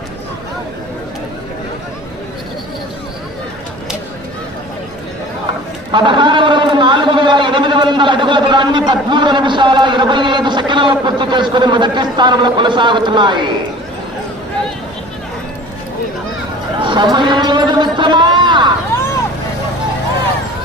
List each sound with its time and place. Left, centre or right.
5.9 s a man's voice: centre
16.8 s a man's voice: centre